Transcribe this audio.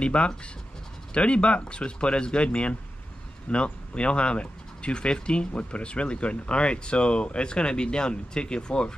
$30. $30 was put us good, man. No, we don't have it. 250 would put us really good. All right, so it's going to be down to ticket 4.